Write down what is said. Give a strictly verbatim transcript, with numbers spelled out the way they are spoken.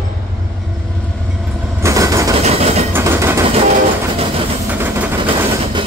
(no speech)